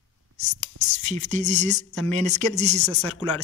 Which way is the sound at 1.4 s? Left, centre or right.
Centre.